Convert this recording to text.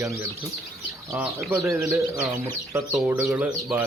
വിചാരിച്ചു. ഇപ്പോൾ അതേ ഇതിൽ മുട്ടത്തോടുകൾ.